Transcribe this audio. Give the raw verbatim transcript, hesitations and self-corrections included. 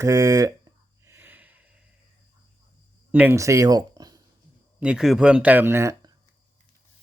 คือ หนึ่งสี่หก นี่คือเพิ่มเติมนะฮะ